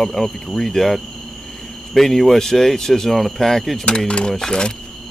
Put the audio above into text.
I don't know if you can read that. It's made in the USA. It says it on the package, made in the USA.